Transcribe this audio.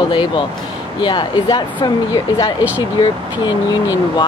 Label. Yeah, is that issued European Union wide?